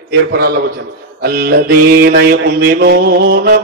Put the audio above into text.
এরপর আল্লাহ বলছেন আল্লাযীনা ইউমিনুনা।